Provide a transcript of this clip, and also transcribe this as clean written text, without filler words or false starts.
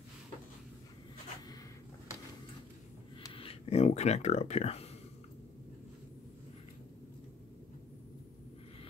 And we'll connect her up here.